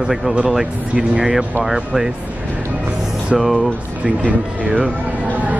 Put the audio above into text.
There's like the little like seating area bar place. So stinking cute.